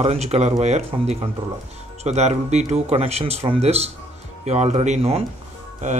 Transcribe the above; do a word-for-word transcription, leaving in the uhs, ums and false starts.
Orange color wire from the controller. So there will be two connections from this, you already known. Uh,